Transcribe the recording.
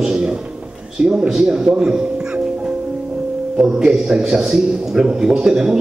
Señor. Sí, hombre, sí, Antonio. ¿Por qué estáis así? Hombre, motivos tenemos.